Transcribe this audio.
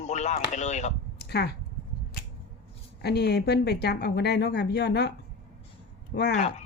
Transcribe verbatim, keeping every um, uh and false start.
บนล่างไปเลยครับ ค่ะ อันนี้เพิ่นไปจับเอาก็ได้เนาะค่ะพี่ยอดเนาะว่า ครับ